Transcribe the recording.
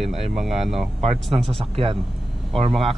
Ay mga parts ng sasakyan or mga.